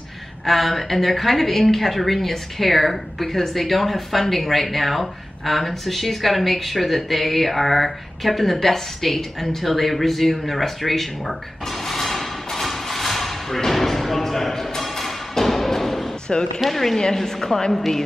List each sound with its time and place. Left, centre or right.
0.5 s a woman's voice: centre
13.7 s music: centre
16.3 s speech: left
16.7 s a woman's voice: centre